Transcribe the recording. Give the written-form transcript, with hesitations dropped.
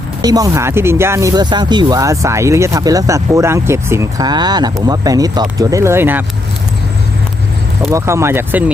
ที่มองหาที่ดินย่านนี้เพื่อสร้างที่อยู่อาศัย หรือจะทำเป็นลักษณะโกดังเก็บสินค้านะผมว่าแปลงนี้ตอบโจทย์ได้เลยนะครับ เพราะว่าเข้ามาจากเส้น